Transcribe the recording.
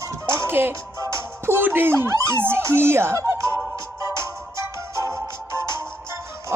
Okay, pudding is here.